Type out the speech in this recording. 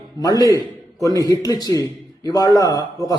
మళ్ళీ కొన్ని హిట్లు ఇచ్చి ఇవాళ ఒక